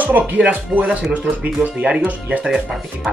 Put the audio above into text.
Como quieras puedas en nuestros vídeos diarios y ya estarías participando.